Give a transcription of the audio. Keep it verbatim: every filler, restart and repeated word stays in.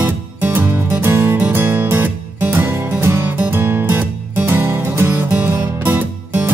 (no speech)